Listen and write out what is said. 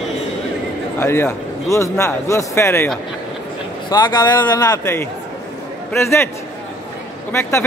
Ali, ó. Duas feras aí, ó. Só a galera da nata aí. Presidente, como é que tá vendo?